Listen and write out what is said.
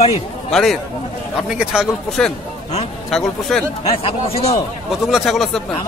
বাড়ির। আপনি কি ছাগল পোষেন? হ্যাঁ। ছাগল পোষেন? হ্যাঁ, ছাগল পোষি তো। কতগুলো ছাগল আছে আপনার?